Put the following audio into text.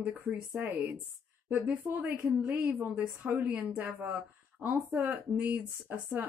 The Crusades. But before they can leave on this holy endeavour, Arthur needs a certain